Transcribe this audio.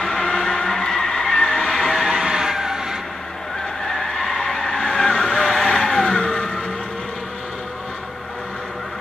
(no speech)